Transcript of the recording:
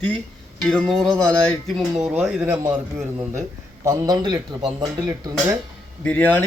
200, 4300 രൂപ ഇതിന് MRP വരുന്നുണ്ട്. 12 ലിറ്റർ, 12 ലിറ്ററിന്റെ ബിരിയാണി.